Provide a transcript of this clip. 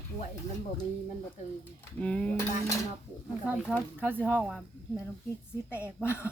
กล้วยมันบ่มีมันบ่ตื่น อืม บ้านมาปลูกมันก็ เขาสิห้องว่าแม่ลงกิ๊กสิแตกบ่